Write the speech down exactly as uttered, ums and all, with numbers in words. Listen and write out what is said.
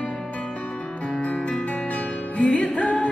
И витает.